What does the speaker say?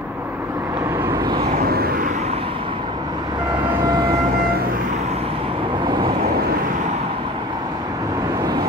(no speech)